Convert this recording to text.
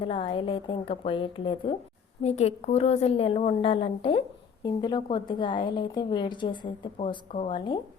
ఇందులో ఆయిల్ అయితే ఇంకా పోయట్లేదు. మీకు ఎక్కువ రోజులు నిల్వ ఉండాలంటే ఇందులో కొద్దిగా ఆయిల్ అయితే వేడి చేసి అయితే పోసుకోవాలి.